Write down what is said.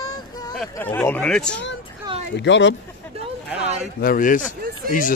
Hold on a minute. We got him. There he is. He's a